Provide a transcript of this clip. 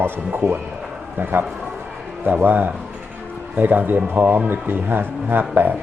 สมควร นะครับ แต่ว่า ในการเตรียมพร้อมในปี 58